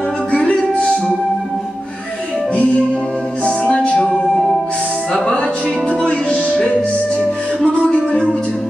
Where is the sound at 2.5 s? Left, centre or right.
Left.